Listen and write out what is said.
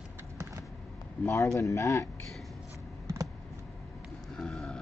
Marlon Mack.